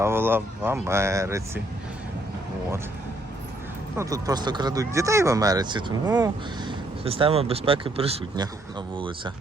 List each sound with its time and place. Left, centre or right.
0.0 s speech: centre
3.9 s speech: centre